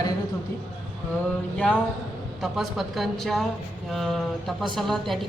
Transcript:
कार्यरत होती. या तपास पथकांच्या तपासाला त्या ठिकाणी.